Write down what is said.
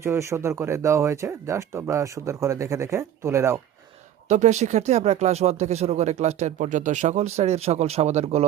সুন্দর করে দেওয়া হয়েছে, জাস্ট তোমরা সুন্দর করে দেখে দেখে তুলে নাও। তো প্রিয় শিক্ষার্থী, আমরা ক্লাস 1 থেকে শুরু করে ক্লাস 10 পর্যন্ত সকল শ্রেণীর সকল সমাধানগুলো।